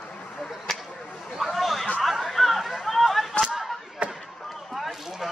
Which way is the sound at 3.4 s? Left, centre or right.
Centre.